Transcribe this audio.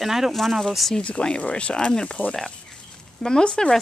And I don't want all those seeds going everywhere, so I'm going to pull it out. But most of the rest